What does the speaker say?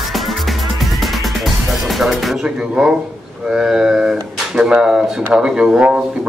Να σας καλωσορίσω και εγώ και να συγχαρώ και εγώ την